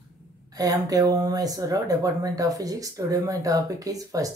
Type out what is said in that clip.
I am K. Umamaheswara Rao, Department of Physics. Today my topic is first